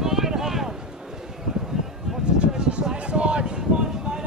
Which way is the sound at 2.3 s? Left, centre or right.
Right.